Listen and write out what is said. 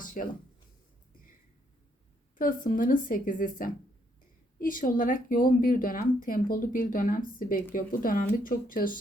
Başlayalım. Tılsımların sekizlisi. İş olarak yoğun bir dönem, tempolu bir dönem sizi bekliyor. Bu dönemde çok